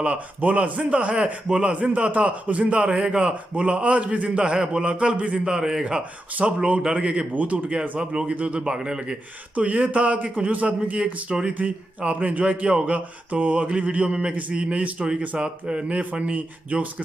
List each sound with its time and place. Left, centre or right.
0.0 s a man's voice: right
2.9 s a man's voice: right
6.4 s a man's voice: right
8.0 s a man's voice: right
9.6 s a man's voice: right
11.2 s a man's voice: right
16.1 s a man's voice: right